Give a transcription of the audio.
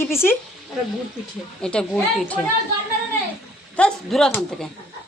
পিসি? এটা গুড় পিঠে। এটা গুড় পিঠে। দূর এখান থেকে।